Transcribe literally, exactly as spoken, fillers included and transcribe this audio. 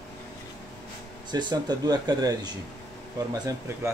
sessantadue acca tredici, forma sempre classica.